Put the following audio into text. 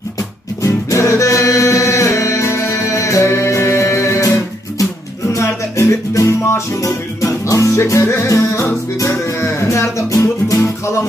Nerede? Nerede erittim maaşımı bilmem. Az şekere, az bibere. Nerede unuttum kalan.